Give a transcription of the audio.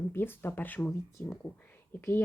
В 101 відтінку, який я